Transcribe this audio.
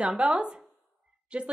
Dumbbells, just